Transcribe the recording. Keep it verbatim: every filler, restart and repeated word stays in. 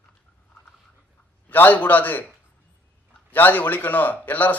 ஜாதி கூடாது, ஜாதி ஒழிக்கணும், எல்லாரும்.